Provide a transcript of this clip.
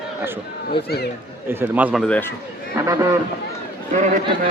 আসো। ওই সাইডে। এই সাইডে মাঝ মাঠে যাই, আসো। আমাদের পরবর্তী।